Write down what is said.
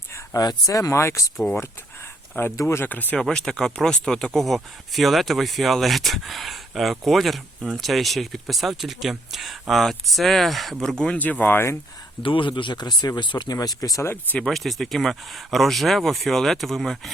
Це Майк Спорт. Дуже красиво, бачите, така просто такого фіолетовий фіолет колір. Це я ще їх підписав тільки. Це Burgundy Wine. Дуже-дуже красивий сорт німецької селекції. Бачите, з такими рожево-фіолетовими.